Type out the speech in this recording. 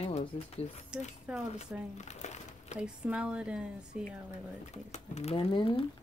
Or is this just... It's all the same. Like, smell it and see how it tastes like. Lemon.